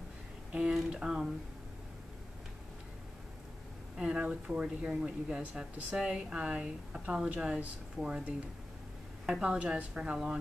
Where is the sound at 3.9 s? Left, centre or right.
Centre.